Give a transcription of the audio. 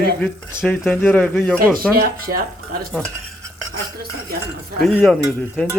Bir şey tencereye kıyıya koysan Sen şey yap, şey yap, karıştır. Karıştırırsan yanmaz ha. Kıyı yanıyor diyor. Tencere.